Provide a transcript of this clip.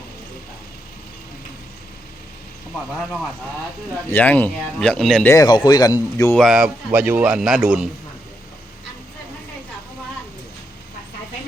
เขาบอกว่าท่านว่าหอด ยังเนี่ยเด้เขาคุยกันอยู่ว่าอยู่อันหน้าดุน อันเส้นมันได้จ้ะเพราะว่า สายไฟ